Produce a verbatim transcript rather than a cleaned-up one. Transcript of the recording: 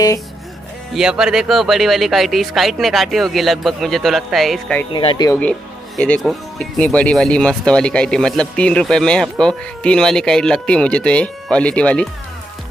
यहाँ पर देखो बड़ी वाली काइट, इस काइट ने काटी होगी लगभग, मुझे तो लगता है इस काइट ने काटी होगी। ये देखो कितनी बड़ी वाली मस्त वाली काइट है, मतलब तीन रुपए में आपको तीन वाली काइट लगती है मुझे तो ये क्वालिटी वाली।